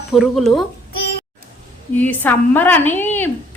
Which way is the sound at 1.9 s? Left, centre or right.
Centre.